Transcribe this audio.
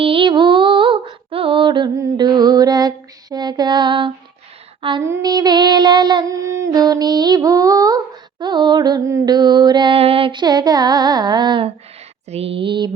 నీవు తోడుండు రక్షగా, అన్ని వేళలందు నీవు తోడుండు రక్షగా. శ్రీ.